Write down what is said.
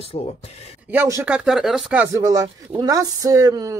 Слово. Я уже как-то рассказывала, у нас